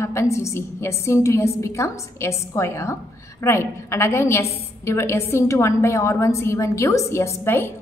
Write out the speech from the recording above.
Happens, you see, S into S becomes S square, right? And again S into 1 by R1 C1 gives S by